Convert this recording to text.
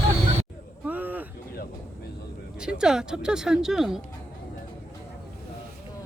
와, 진짜 첩첩산중.